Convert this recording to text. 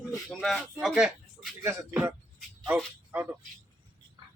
তোমরা ওকে, ঠিক আছে, তোমরা আউট, আউট।